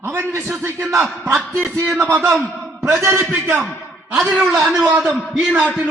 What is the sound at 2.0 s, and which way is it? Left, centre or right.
Speech, right.